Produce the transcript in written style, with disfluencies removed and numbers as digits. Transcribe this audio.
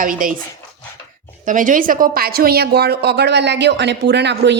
દઈશ. તમે જોઈ શકો, પાછું અહીંયા ગોળ ઓગળવા લાગ્યો અને પૂરણ આપણું.